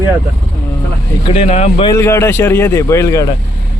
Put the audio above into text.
आता इकडे ना बैलगाडा शर्यत आहे, बैलगाडा.